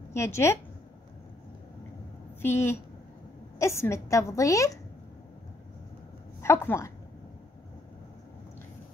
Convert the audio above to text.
يجب في اسم التفضيل حكمان.